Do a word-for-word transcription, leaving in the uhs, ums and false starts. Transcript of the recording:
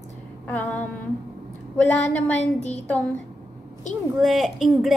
Um, wala naman ditong Ingle, Ingles.